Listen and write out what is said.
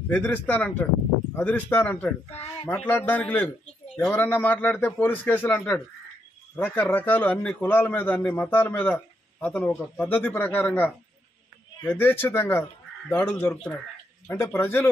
బెదిరిస్తానంటాడు, అదిరిస్తానంటాడు, మాట్లాడడానికి లేదు, ఎవరన్నా మాట్లాడితే పోలీస్ కేసులు అంటాడు. రకరకాలు అన్ని కులాల మీద అన్ని మతాల మీద అతను ఒక పద్ధతి ప్రకారంగా యథేచ్ఛితంగా దాడులు జరుపుతున్నాడు. అంటే ప్రజలు.